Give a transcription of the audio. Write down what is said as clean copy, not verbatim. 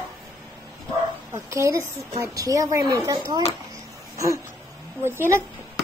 Okay, this is part 3 of our makeup tour. Would you look?